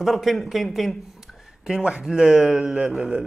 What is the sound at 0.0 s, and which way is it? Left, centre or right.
Speech, centre.